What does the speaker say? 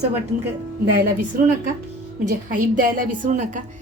Button द्यायला विसरू नका, म्हणजे हाईप द्यायला विसरू नका.